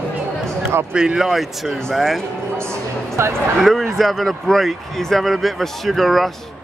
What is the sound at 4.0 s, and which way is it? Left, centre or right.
Speech, centre.